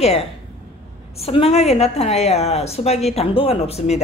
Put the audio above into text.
선명하게 나타나야 수박이 당도가 높습니다.